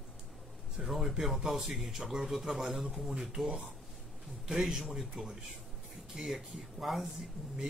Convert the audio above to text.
Vocês vão me perguntar o seguinte, agora eu estou trabalhando com monitor, com 3 monitores. Fiquei aqui quase um mês.